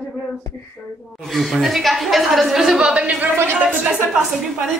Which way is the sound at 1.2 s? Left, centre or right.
Centre.